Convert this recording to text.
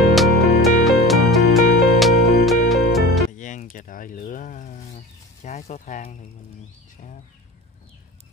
Thời gian chờ đợi lửa cháy có than thì mình sẽ.